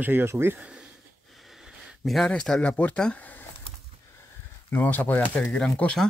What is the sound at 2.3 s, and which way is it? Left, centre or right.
Speech, centre.